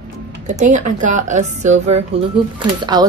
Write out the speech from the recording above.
Good thing I got a silver hula hoop because I was